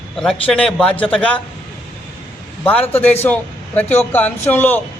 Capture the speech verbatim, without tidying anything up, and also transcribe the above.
రక్షణే బాధ్యతగా భారతదేశం ప్రతి ఒక్క అంశంలో.